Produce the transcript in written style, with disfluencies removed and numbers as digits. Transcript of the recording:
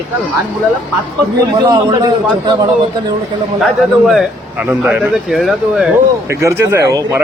एका लहान मुलाला पाच पाच पोलीस तुम्ही मला येऊन आवडलं, छोट्या बाळाबद्दल एवढं केलं, मला काय त्याचं वय? आनंद आहे ना? त्याचं खेळण्याचं वय आहे. हो. हे गरजेचं आहे हो.